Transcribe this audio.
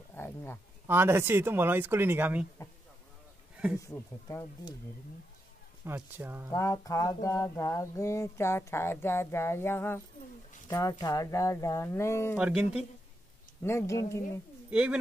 आएगा। हाँ, दसी तुम बोलो स्कूल ही नहीं गामी। स्कूल तो दूर। अच्छा। का खा गा घा गे चा था दा दा या ता था दा दा ने। और गिनती? नहीं, गिनती नहीं। एक भी।